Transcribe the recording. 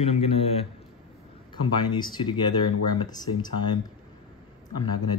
I'm gonna combine these two together and wear them at the same time. I'm not gonna